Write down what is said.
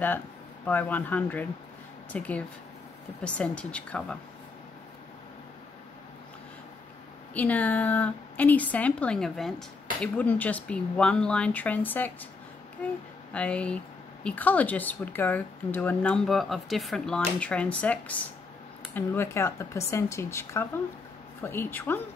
That by 100 to give the percentage cover. In any sampling event, it wouldn't just be one line transect. Okay? A ecologist would go and do a number of different line transects and work out the percentage cover for each one.